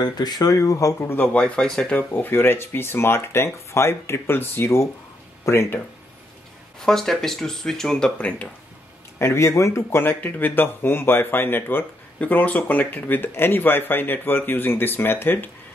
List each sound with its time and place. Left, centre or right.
0.0 s speech: left
1.0 s speech: left
1.3 s speech: centre
2.0 s speech: left
6.8 s speech: centre
9.2 s speech: left